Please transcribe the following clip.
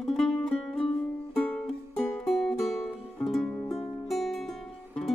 (no speech)